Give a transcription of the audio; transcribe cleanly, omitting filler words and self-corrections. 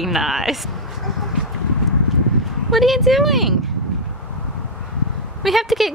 Nice. What are you doing? We have to get